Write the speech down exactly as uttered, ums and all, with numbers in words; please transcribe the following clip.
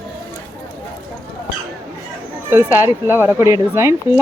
So sari ஃபுல்லாக வரக்கூடிய design. ஃபுல்லாக.